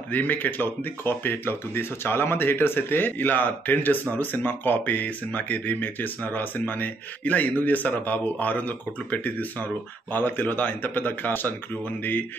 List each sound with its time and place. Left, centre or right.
0.1 s speech: left